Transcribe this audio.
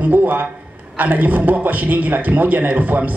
Anajifungua kwa shilingi 150,000.